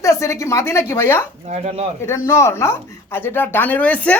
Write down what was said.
এটা কি মাদি নাকি ভাইয়া? না, এটা নর। এটা নর না? আর যেটা ডানে রয়েছে।